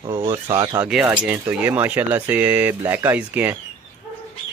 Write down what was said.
और साथ आगे आ जाएं तो ये माशाल्लाह से ब्लैक आइज़ के हैं।